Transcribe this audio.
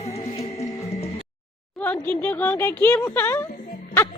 ของกินเจ้าของไก่คิม